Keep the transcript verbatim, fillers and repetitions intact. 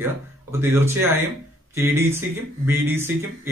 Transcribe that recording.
അപ്പൊ തീർച്ചയായും T D സിക്കും B D സിക്കും.